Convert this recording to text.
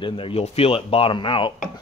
In there, you'll feel it bottom out.